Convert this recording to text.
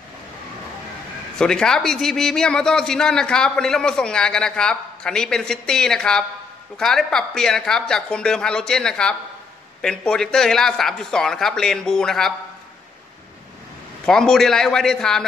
สวัสดีครับ BT Premium Auto Xenon นะครับ วันนี้เรามาส่งงานกันนะครับ คันนี้เป็นซิตี้นะครับ ลูกค้าได้ปรับเปลี่ยนนะครับ จากโคมเดิมฮาโลเจนนะครับ เป็นโปรเจคเตอร์เฮล่า3.2 นะครับ Rain Blue นะครับ พร้อม blue daylight white daytime.